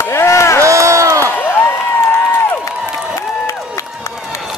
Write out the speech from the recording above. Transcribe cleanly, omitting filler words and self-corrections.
Yeah!